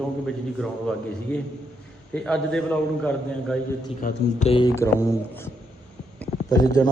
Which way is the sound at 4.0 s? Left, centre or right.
Left.